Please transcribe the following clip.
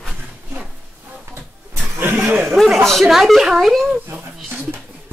Wait a minute, should I be hiding?